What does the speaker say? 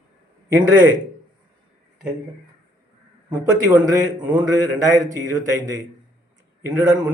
இன்று 31/3/2025 இன்றுடன்.